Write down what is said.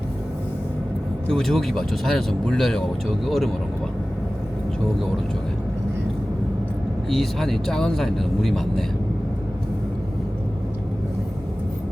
그리고 저기 봐. 저 산에서 물 내려가고 저기 얼음 오는 거 봐. 저기 오른쪽에. 이 산이 작은 산인데도 물이 많네.